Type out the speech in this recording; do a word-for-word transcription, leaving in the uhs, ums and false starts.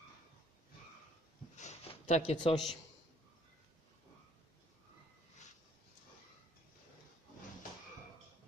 Takie coś.